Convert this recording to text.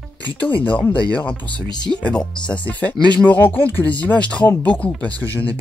Plutôt énorme d'ailleurs hein, pour celui-ci. Mais bon, ça c'est fait. Mais je me rends compte que les images tremblent beaucoup parce que je n'ai